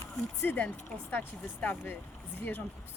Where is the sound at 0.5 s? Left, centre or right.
Left.